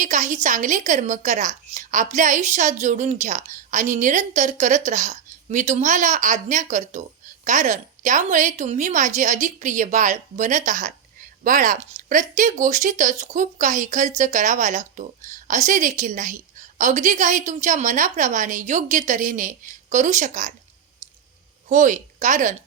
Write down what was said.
काही चांगले कर्म करा, आपल्या आयुष्यात जोडून घ्या आणि निरंतर करत राहा. मी तुम्हाला आज्ञा करतो, कारण त्यामुळे तुम्ही माझे अधिक प्रिय बाळ बनत आहात. बाळा, प्रत्येक गोष्टीतच खूप काही खर्च करावा लागतो असे देखील नाही. अगदी काही तुमच्या मनाप्रमाणे योग्य तऱ्हेने करू शकाल. होय, कारण.